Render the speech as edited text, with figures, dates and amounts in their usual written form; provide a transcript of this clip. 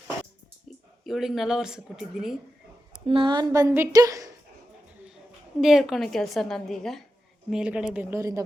ಇವಳಿಗೆ ನೆಲ ಒರ್ಸಕ್ಕೆ ಕೊಟ್ಟಿದ್ದೀನಿ. ನಾನು ಬಂದುಬಿಟ್ಟು ದೇವ್ರ ಕೋಣೆ ಕೆಲಸ ನಂದೀಗ. ಮೇಲ್ಗಡೆ ಬೆಂಗಳೂರಿಂದ.